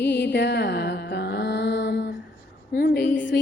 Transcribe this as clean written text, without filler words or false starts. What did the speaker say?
કીધા કામ. ઊંડી.